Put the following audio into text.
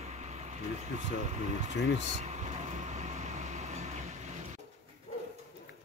Miristusa, Miristunis.